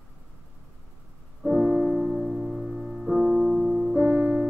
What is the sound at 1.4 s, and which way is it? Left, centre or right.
Piano, centre.